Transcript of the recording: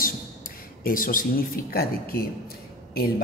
Eso significa de que el